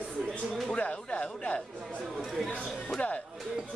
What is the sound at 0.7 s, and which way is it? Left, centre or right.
Speech, left.